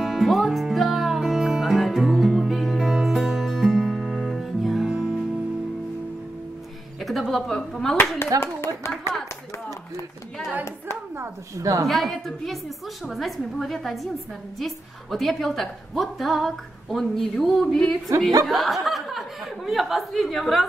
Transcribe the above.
Вот так она любит меня. Я когда была помоложе, лет на 20, Бальзам на душу. Да. Я эту песню слушала, знаете, мне было лет 11, наверное, 10. Вот я пела так: вот так он не любит меня. У меня последняя фраза.